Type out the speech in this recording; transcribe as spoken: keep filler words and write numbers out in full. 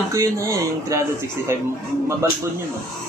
Ko yun eh, yung three sixty-five, mabalbon yun. Oh.